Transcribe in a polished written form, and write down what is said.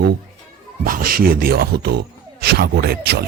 ভাসিয়ে দেওয়া হতো সাগরের জলে।